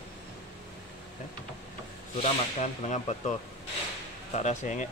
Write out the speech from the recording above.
Okay. Sudah makan dengan betul. Tak ada senget.